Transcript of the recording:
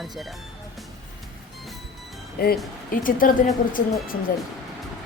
കാണിച്ചു തരാം. ഈ ചിത്രത്തിനെ കുറിച്ചൊന്ന് സംസാരിക്കും.